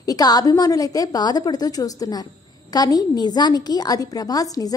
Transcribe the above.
ఇక అభిమానులైతే బాధపడుతూ చూస్తున్నారు. కానీ నిజానికి అది ప్రభాస్ నిజ.